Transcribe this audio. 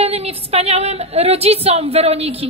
I wspaniałym rodzicom Weroniki.